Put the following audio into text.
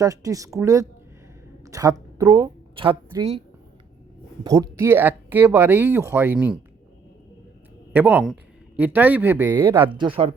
50টি স্কুলে ছাত্র ছাত্রী ভর্তি একেবারেই হয়নি এবং এটাই ভেবে রাজ্য সরকার।